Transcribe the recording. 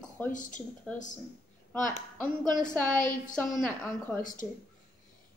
Close to the person. Right, I'm going to say someone that I'm close to.